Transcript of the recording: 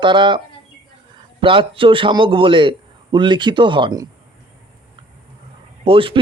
তারা প্রাচ্য শামক বলে উল্লিখিত হন। পৌষ।